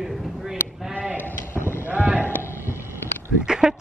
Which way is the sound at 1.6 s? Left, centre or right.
Left.